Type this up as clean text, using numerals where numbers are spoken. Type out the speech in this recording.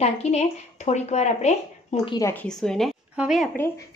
ઢાંકીને થોડીક વાર આપણે મૂકી રાખીશું એને. હવે આપણે